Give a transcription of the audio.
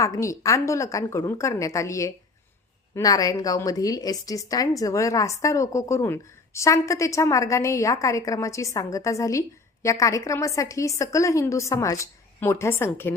मागणी आंदोलकांकडून करण्यात आली आहे. नारायणगावमधील ST स्टँडजवळ रास्ता रोको करून शांततेच्या मार्गाने या कार्यक्रमाची सांगता झाली. या कार्यक्रमासाठी सकल हिंदू समाज मोठ्या संख्येने.